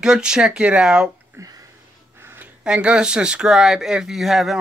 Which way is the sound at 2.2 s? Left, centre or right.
Right.